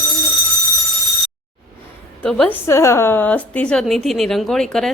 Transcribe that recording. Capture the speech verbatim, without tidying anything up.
તો બસ, હસ્તી જો નિધિની રંગોળી કરે.